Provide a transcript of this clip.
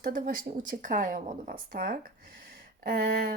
Wtedy właśnie uciekają od Was, tak?